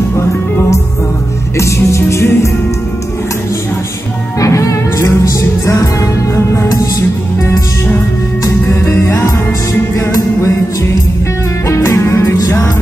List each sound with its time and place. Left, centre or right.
1.6 s music: left
4.4 s music: left
6.3 s music: left
8.5 s music: left
11.6 s music: left